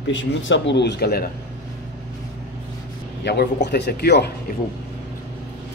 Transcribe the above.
Peixe muito saboroso, galera. E agora eu vou cortar isso aqui, ó. Eu vou.